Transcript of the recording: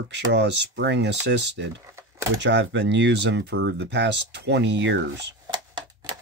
Workshaw's Spring Assisted, which I've been using for the past 20 years.